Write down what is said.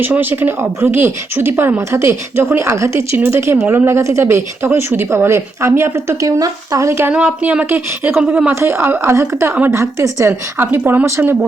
সময় সেখানে অভ্র গিয়ে সুদীপার মাথাতে যখনই আঘাতের চিহ্ন দেখে মলম লাগাতে যাবে, তখনই সুদীপা বলে, আমি আপনার তো কেউ না, তাহলে কেন আপনি আমাকে এরকমভাবে মাথায় আঘাতটা আমার ঢাকতে এসছেন? আপনি পরমার সামনে।